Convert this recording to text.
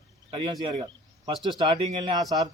కడియం శ్రీహరి గారు first starting వెళ్ళి ఆ సార్.